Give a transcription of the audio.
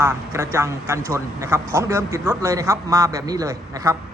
กระจังกันชนนะครับของเดิมติดรถเลยนะครับ มาแบบนี้เลยนะครับ